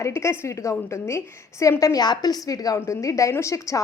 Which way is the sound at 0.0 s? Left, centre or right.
Left.